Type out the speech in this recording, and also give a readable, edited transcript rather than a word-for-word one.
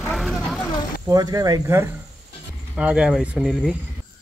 पहुंच गए भाई घर, आ गया भाई सुनील भी।